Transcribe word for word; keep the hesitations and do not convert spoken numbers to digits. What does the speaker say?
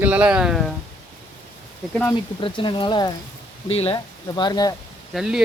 எங்களால் எக்கனாமிக் பிரச்சனைனால முடியல. இந்த பாருங்கள், ஜல்லி.